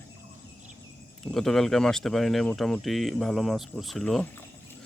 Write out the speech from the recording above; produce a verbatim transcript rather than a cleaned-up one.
গতকালকে আমি আসতে পারিনি, মোটামুটি ভালো মাছ পড়ছিল।